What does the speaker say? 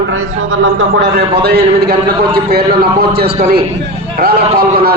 రైతు సోదరులంతా కూడా రేపు ఉదయం 8 గంటలకు వచ్చి పేర్లు నమోదు చేసుకొని డ్రాలో పాల్గొనాలి.